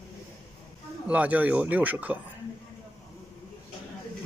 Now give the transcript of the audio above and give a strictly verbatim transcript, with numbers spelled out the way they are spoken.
辣椒油六十克。